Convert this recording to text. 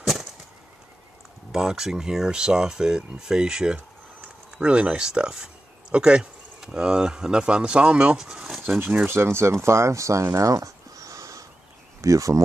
Boxing here, soffit and fascia. Really nice stuff. Okay, enough on the sawmill. It's Engineer 775 signing out. Beautiful morning.